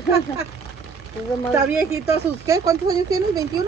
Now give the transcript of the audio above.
Está viejito a sus, ¿qué? ¿Cuántos años tienes? ¿21?